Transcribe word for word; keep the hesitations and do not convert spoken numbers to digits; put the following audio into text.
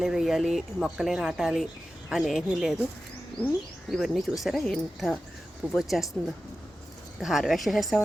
వేయాలి, మొక్కలే నాటాలి అని ఏమీ లేదు. ఇవన్నీ చూసారా ఎంత పువ్వు వచ్చేస్తుందో. హార్వెస్ట్ చేసేసాం.